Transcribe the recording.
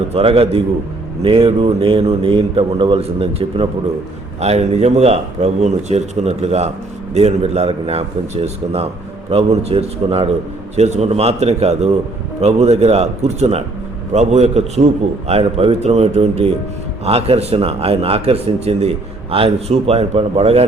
త్వరగా దిగు, నేడు నేను నీ ఇంట ఉండవలసిందని చెప్పినప్పుడు ఆయన నిజముగా ప్రభువును చేర్చుకున్నట్లుగా దేవుని బిడ్డలారా జ్ఞాపకం చేసుకుందాం. ప్రభువును చేర్చుకున్నాడు. చేర్చుకుంటూ మాత్రమే కాదు, ప్రభు దగ్గర కూర్చున్నాడు. ప్రభు యొక్క చూపు, ఆయన పవిత్రమైనటువంటి ఆకర్షణ ఆయన ఆకర్షించింది. ఆయన చూపు ఆయన పైన పడగానే.